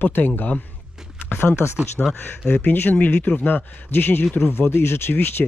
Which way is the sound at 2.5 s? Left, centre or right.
Left.